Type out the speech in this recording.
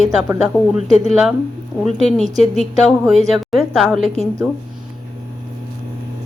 তারপর দেখো উল্টে দিলাম, উল্টে নিচের দিকটাও হয়ে যাবে, তাহলে কিন্তু।